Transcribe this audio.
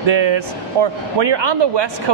This, or when you're on the West Coast.